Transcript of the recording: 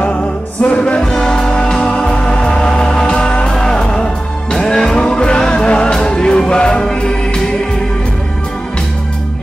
Crvena, neubrana ljubavi.